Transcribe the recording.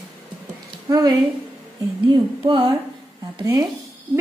હવે એની ઉપર આપણે